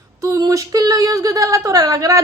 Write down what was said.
তুই মুশকিল লইয়স গই দে এল্লা তোর এলাকার